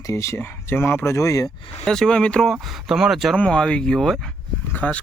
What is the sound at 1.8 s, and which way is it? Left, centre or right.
Speech, centre.